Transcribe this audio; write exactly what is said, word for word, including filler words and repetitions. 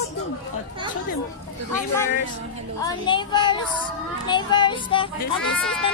Oh, show them. The neighbors. Uh, neighbors, neighbors. The, uh, this is the